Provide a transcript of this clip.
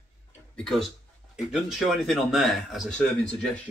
Because it doesn't show anything on there as a serving suggestion.